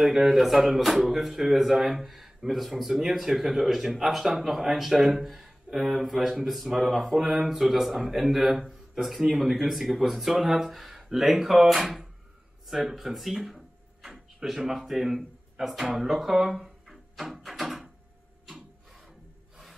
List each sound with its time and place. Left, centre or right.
0.0 s speech: centre
15.9 s drawer open or close: centre